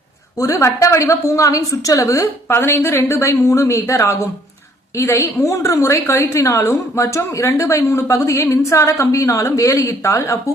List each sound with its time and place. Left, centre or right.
0.3 s a woman's voice: left
2.5 s a woman's voice: left